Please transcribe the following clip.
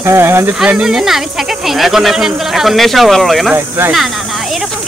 হ্যাঁ, এখন যে ট্রেন্ডিং। না, আমি ছ্যাঁকা খাই না। এখন নেশাও ভালো লাগে না? না না না, এরকম।